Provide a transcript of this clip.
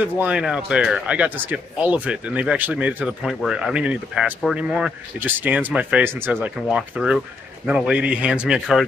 Line out there. I got to skip all of it, and they've actually made it to the point where I don't even need the passport anymore. It just scans my face and says I can walk through. And then a lady hands me a card.